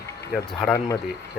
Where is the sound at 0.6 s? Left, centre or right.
Centre.